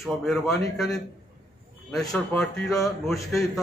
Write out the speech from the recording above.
شما مہربانی کنیت، نیشنل پارٹی را نوشکے۔